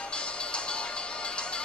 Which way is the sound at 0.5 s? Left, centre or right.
Left.